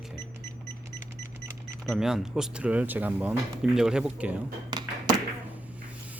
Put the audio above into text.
이렇게. 그러면 호스트를 제가 한번 입력을 해 볼게요.